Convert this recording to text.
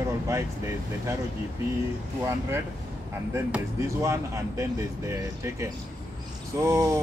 Bikes. There's the Taro GP 200, and then there's this one, and then there's the Tekken. So